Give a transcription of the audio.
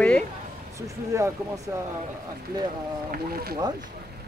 Ce que je faisais a commencé à plaire à mon entourage.